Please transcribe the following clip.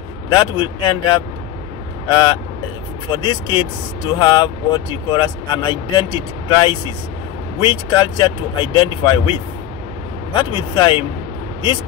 That will end up for these kids to have what you call as an identity crisis, which culture to identify with. But with time, these